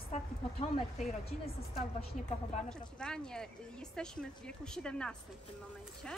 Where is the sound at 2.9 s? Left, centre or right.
Centre.